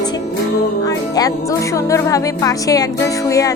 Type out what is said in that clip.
আর এত সুন্দরভাবে পাশে একজন শুয়ে।